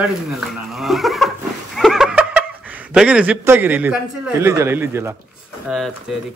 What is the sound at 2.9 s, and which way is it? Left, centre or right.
Speech, centre.